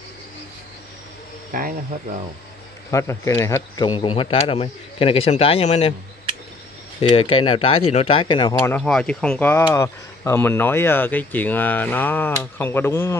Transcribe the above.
Trái nó hết rồi. Hết rồi, cây này hết rụng hết trái rồi mấy. Cây này cây sâm trái nha mấy anh em. Thì cây nào trái thì nó trái, cây nào ho nó ho, chứ không có mình nói cái chuyện nó không có đúng.